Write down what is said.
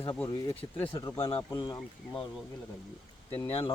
दिवसापूर्वी 163 रुपयांना आपण आमचं मावस गेलं का त्यांनी आणला.